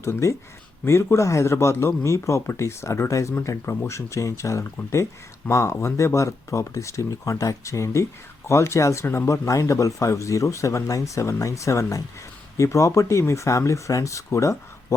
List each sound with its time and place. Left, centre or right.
0.0 s speech: left